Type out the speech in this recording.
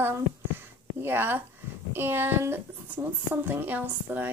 Yeah. And what's something else that I